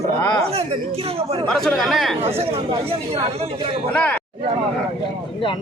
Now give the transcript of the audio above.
வர சொல்லுங்க அண்ணே. அண்ணா.